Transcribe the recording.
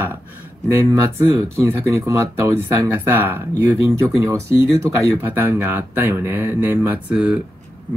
年末、金策に困ったおじさんがさ、郵便局に押し入るとかいうパターンがあったよね。年末。